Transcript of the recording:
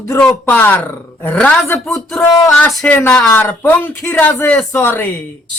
পার, রাজপুত্র আসে না আর পঙ্খী রাজে চরে।